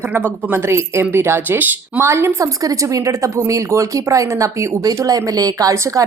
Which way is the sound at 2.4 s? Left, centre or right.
Right.